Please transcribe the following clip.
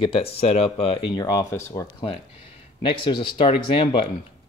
Get that set up in your office or clinic. Next, there's a start exam button.